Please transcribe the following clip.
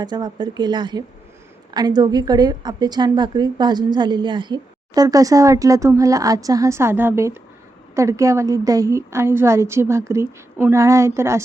वापर केला आहे आणि दोघीकडे आपली छान भाकरी भाजून झालेली आहे. तर कसा वाटला तुम्हाला आजचा हा साधा बेत, तडक्यावाली दही आणि ज्वारीची भाकरी? उन्हाळा आहे तर.